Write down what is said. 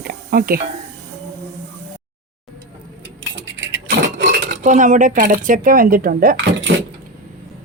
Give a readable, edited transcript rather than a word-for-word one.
Okay, ഇപ്പോൾ നമ്മുടെ കടച്ചക്ക വെന്തിട്ടുണ്ട്.